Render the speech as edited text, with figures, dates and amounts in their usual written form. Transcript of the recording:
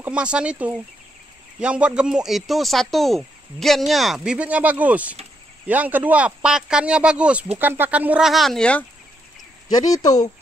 Kemasan itu. Yang buat gemuk itu satu, gennya, bibitnya bagus. Yang kedua, pakannya bagus, bukan pakan murahan ya. Jadi itu.